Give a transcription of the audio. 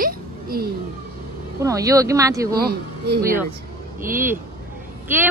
कुन हो यो कि माथिको? उयो। यी के?